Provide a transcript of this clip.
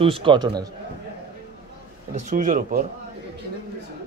Swiss কটনের, এটা সুইচের উপর।